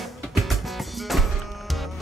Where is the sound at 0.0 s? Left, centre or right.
Centre.